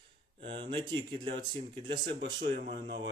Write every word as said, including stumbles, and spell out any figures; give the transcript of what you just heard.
Е, Не тільки для оцінки, для себе, що я маю на увазі.